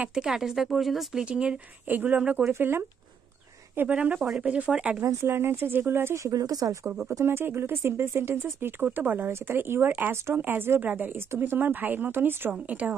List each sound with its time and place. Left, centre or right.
0.1 s speech: centre
1.3 s speech: centre
1.9 s speech: right
3.7 s speech: right
5.0 s speech: right
6.1 s speech: right
6.9 s speech: right